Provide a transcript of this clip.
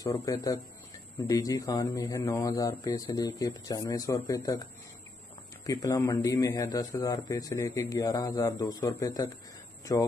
रुपये तक। डीजी खान में है 9,000 रुपये से लेके 9500 रुपये तक। पिपला मंडी में है 10,000 रुपये से लेके 11,200 रुपये तक। चौक।